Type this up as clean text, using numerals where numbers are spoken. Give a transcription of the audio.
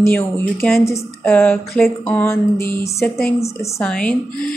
New. You can just click on the settings sign.